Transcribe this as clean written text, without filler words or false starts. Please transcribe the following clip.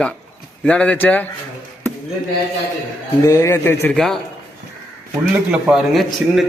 இதாடா தேய்ச்ச, இந்த ஏரியா தேய்ச்சிருக்கான். உள்ளுக்குள்ள பாருங்க, சின்ன.